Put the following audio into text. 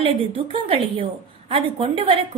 அல்லது துக்கங்களையோ அது கொண்டு வர.